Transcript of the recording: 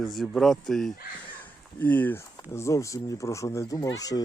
Зібрати і зовсім ні про що не думавши.